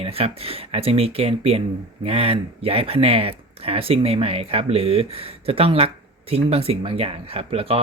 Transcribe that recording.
นะครับ อาจจะมีเกณฑ์เปลี่ยนงานย้ายแผนก หาสิ่งใหม่ๆครับหรือจะต้องละทิ้งบางสิ่งบางอย่างครับแล้วก็